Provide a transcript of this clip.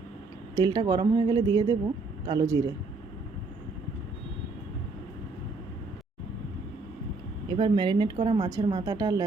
তেলটা গরম হয়ে গেলে দিয়ে দেব কালো জিরে। এবার ম্যারিনেট করা মাছের মাথাটা।